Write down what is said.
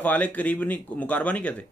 अफ़आल करीब नहीं, मुकारबा नहीं कहते।